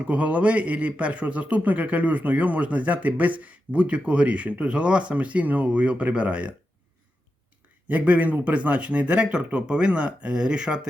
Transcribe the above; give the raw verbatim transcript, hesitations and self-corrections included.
Голови або першого заступника Калюжного його можна зняти без будь-якого рішення. Тобто голова самостійно його прибирає. Якби він був призначений директор, то повинна е, рішати.